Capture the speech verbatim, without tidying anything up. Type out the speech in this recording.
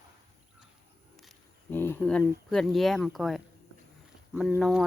นี่เฮือนเพื่อนแย้มก็ มันนอน